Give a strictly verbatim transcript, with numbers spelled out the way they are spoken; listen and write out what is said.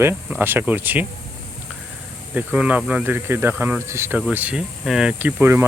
আশা করছি। দেখুন, আপনাদেরকে দেখানোর চেষ্টা করছি কি পরিমাণ।